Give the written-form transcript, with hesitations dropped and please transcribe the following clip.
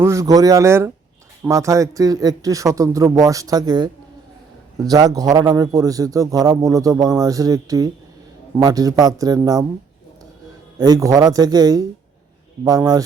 পুরুষ ঘড়িয়ালের মাথায় একটি একটি স্বতন্ত্র বশ থাকে, যা ঘোড়া নামে পরিচিত। ঘোড়া মূলত বাংলাদেশের একটি মাটির পাত্রের নাম। এই ঘোড়া থেকেই বাংলাদেশ।